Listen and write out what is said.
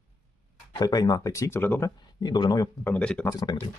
Type-A на Type-C, це вже добре. І довжиною, напевно, 10-15 см.